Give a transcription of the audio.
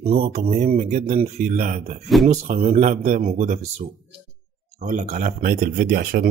نقطة مهمة جدا في اللاعب ده، في نسخة من اللاعب ده موجودة في السوق، هقول لك عليها في نهاية الفيديو عشان.